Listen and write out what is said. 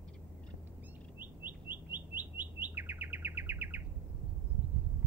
(no speech)